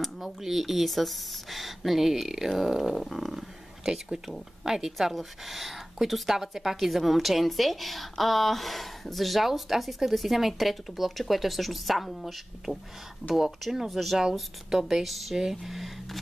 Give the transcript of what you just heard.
Маугли и с, нали, тези, които, айде и Цар Лъв, които стават все пак и за момченце. За жалост, аз исках да си взема и третото блокче, което е всъщност само мъжкото блокче, но за жалост то беше...